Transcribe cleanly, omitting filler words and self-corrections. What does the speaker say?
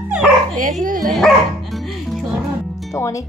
তো অনেক।